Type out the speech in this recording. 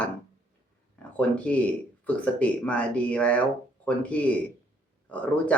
คนที่ฝึกสติมาดีแล้ว คนที่ รู้จัก